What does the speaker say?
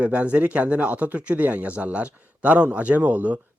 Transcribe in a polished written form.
Ve benzeri kendine Atatürkçü diyen yazarlar Daron Acemoğlu,